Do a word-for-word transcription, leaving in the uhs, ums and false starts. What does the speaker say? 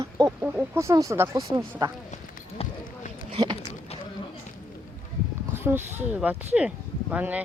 오, 오, 오, 코스모스다, 코스모스다. 코스모스 맞지? 맞네.